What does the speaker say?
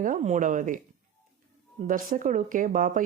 మూడవది. దర్శకుడు కె. బాపయ్య.